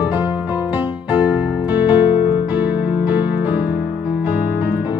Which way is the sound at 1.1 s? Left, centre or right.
Right.